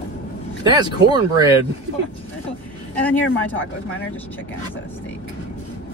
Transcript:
That's cornbread. And then here are my tacos. Mine are just chicken instead of steak.